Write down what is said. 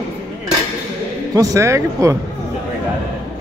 Consegue, pô. É verdade, né?